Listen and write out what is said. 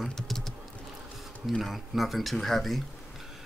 You know, nothing too heavy.